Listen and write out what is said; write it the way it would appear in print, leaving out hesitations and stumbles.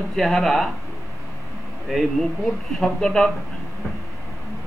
চেহারা, এই মুকুট শব্দটা।